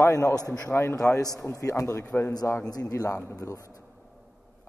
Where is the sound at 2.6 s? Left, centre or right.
Left.